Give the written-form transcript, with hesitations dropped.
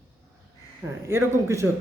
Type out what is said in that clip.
হ্যাঁ, এরকম কিছু।